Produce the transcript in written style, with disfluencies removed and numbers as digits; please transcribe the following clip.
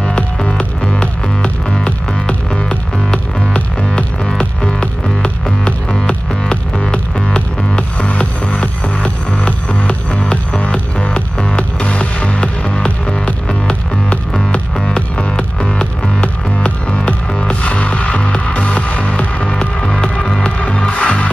(no speech)